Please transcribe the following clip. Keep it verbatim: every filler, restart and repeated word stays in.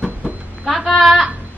Kakak.